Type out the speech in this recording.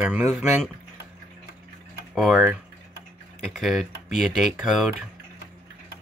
Movement, or it could be a date code.